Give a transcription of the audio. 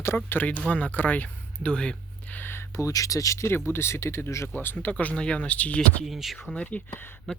Трактор і два на край дуги. Получиться 4, буде світити дуже класно. Також в наявності є і інші фонарі. На